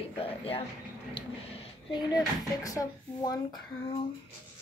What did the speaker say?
But yeah, I need to fix up one curl.